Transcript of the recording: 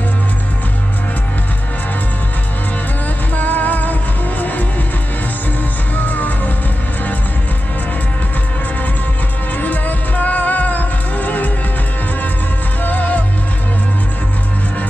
Let my patience go. You let my patience go.